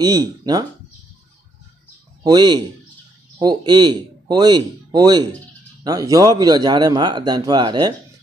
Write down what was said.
နော်ဟိုအေးဟိုအေးဟိုအေးဟိုအေးနော်ရောပြီးတော့ကြားထဲမှာအတန်ထွက်ရတယ်။